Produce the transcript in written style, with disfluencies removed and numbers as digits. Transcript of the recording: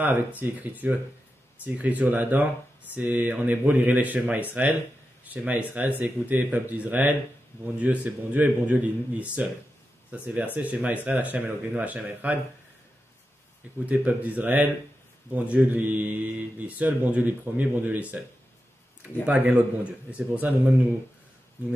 Avec petite écriture là-dedans, c'est en hébreu, il relève Shema Israël. Shema Israël, c'est écouter le peuple d'Israël. Bon Dieu, c'est bon Dieu, et bon Dieu, il est seul. Ça, c'est verset Shema Israël, Hashem Elokeinu, Hashem Echad. Écoutez, peuple d'Israël, bon Dieu, li seul, bon Dieu, li premier, bon Dieu, li seul. Il n'y a pas l'autre bon Dieu. Et c'est pour ça, nous-mêmes, nous.